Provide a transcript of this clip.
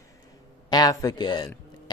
African.